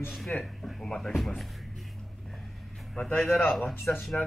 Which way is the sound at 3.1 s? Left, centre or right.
Left.